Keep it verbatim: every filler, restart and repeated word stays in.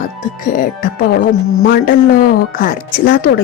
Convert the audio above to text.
അത് കേട്ടപ്പോ അവളെ ഉമ്മണ്ടല്ലോ കരച്ചിലാ തുടങ്ങി.